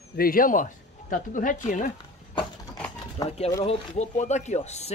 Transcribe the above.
Vejamos, ó, tá tudo retinho, né? Então aqui agora eu vou pôr daqui, ó.